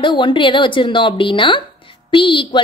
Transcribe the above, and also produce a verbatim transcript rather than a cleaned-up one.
ஒன்று எதை வச்சுருந்தோம் அப்படின்னா பி ஈக்குவல்.